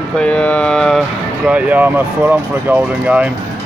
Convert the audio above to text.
Peter, Great Yarmouth, 4 on for a golden game.